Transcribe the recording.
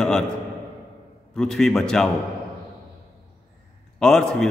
Earth, Prithvi Bachao. Earth will.